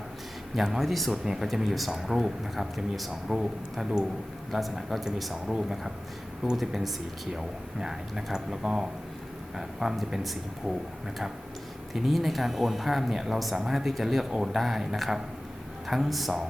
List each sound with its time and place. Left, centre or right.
0.5 s speech: centre
1.1 s speech: centre
3.2 s speech: centre
6.6 s speech: centre
11.9 s speech: centre
14.3 s speech: centre